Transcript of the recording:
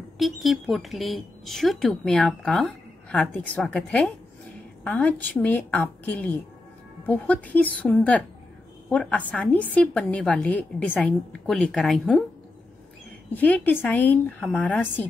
की पोटली यूट्यूब में आपका हार्दिक स्वागत है। आज मैं आपके लिए बहुत ही सुंदर और आसानी से बनने वाले डिज़ाइन को लेकर आई हूँ। ये डिज़ाइन हमारा।